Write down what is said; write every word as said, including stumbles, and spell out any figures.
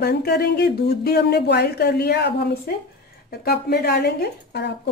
बंद करेंगे। दूध भी हमने बॉईल कर लिया। अब हम इसे कप में डालेंगे और आपको।